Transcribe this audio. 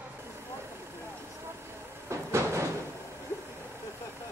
(no speech)